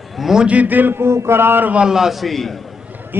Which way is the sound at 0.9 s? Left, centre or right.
Right.